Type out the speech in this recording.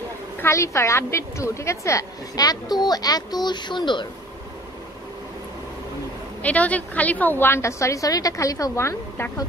খালিফার update 2, ঠিক আছে? এত এত সুন্দর। এটা হচ্ছে খালিফা 1টা, সরি এটা খালিফা 1 দেখাও।